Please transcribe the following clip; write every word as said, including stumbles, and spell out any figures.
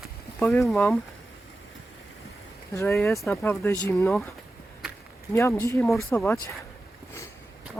Powiem Wam, że jest naprawdę zimno. Miałam dzisiaj morsować,